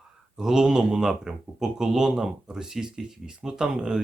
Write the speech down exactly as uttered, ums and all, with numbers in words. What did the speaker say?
Головному напрямку, по колонам російських військ. Ну там е,